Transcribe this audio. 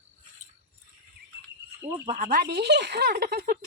ও বাবা রে।